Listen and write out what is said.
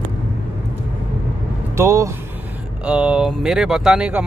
तो मेरे बताने का।